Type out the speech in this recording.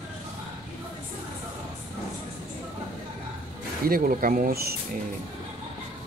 Y le colocamos.